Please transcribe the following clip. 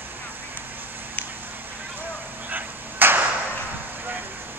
(no speech)